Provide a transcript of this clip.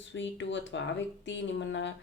Sweet, ಅಥವಾ ಆ ವ್ಯಕ್ತಿ ನಿಮ್ಮನ್ನು.